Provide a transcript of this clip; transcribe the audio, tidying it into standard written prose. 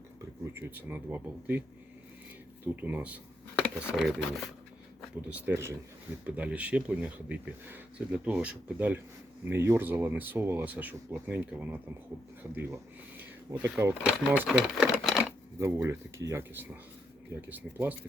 Прикручується на два болти. Тут у нас посередині буде стержень від педалі зчеплення ходити. Це для того, щоб педаль не йорзала, не совалася, щоб плотненько вона там ходила. Отака от пластмаска, доволі таки якісна, якісний пластик.